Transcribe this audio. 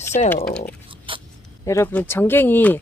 있어요. 여러분, 전갱이.